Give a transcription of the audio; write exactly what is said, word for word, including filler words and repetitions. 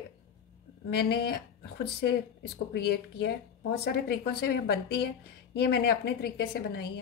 मैंने ख़ुद से इसको क्रिएट किया है। बहुत सारे तरीक़ों से यह बनती है, ये मैंने अपने तरीके से बनाई है।